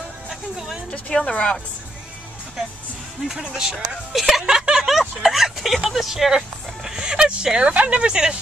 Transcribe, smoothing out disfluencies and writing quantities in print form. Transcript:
I can go in. Just pee on the rocks. Okay. In front of the sheriff. Pee on the sheriff. A sheriff? I've never seen a